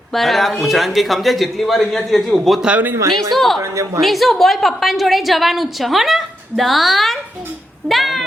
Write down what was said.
અરે, આ પૂંછડાને કંઈક સમજાય? જેટલી વાર અહીંયાથી હજી ઊભો થયો નહીં, મારી નિશુ, પૂંછડાની જેમ. નિશુ, બોલ, પપ્પાની જોડે જવાનું જ છે, હો ને? Done done.